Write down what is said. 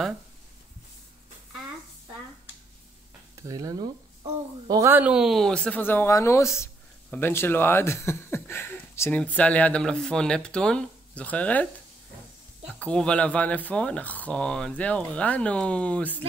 אבא. תראי לנו. אורנוס, איפה זה אורנוס? הבן של אוהד, שנמצא ליד המלפפון נפטון, זוכרת? הכרוב הלבן איפה? נכון, זה אורנוס.